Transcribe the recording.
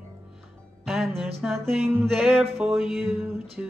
And there's nothing there for you to